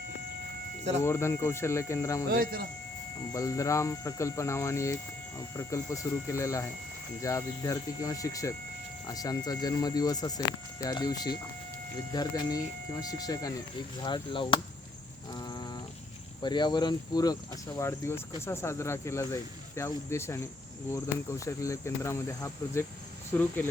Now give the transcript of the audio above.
गोवर्धन कौशल्य केंद्रामध्ये बलराम प्रकल्प नावाने एक प्रकल्प सुरू केलेला आहे. ज्या विद्यार्थी किंवा शिक्षक अशांचा जन्मदिवस असेल त्या दिवशी विद्यार्थ्यांनी किंवा शिक्षकांनी एक झाड लावून पर्यावरणपूरक असा वाढदिवस कसा साजरा केला जाईल त्या उद्देशाने गोवर्धन कौशल्य केंद्रामध्ये हा प्रोजेक्ट सुरू केलेला.